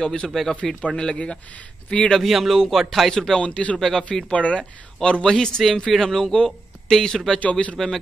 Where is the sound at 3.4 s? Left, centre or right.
Left.